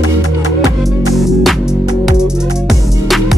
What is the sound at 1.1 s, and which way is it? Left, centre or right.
Music, centre.